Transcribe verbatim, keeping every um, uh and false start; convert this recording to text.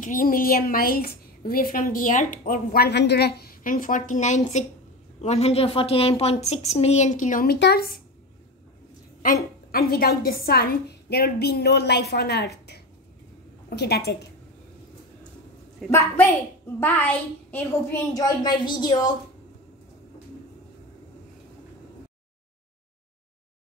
Three million miles away from the Earth, or one hundred forty-nine one hundred forty-nine point six million kilometers. And, and without the sun, there would be no life on Earth. Okay, that's it. But wait, bye. I hope you enjoyed my video.